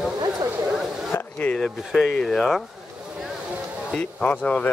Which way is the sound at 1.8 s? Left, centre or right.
Centre.